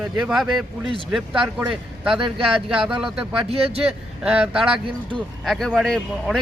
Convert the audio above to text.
যেভাবে পুলিশ গ্রেপ্তার করে তাদেরকে আজকে আদালতে পাঠিয়েছে, তারা কিন্তু একেবারে অনেক।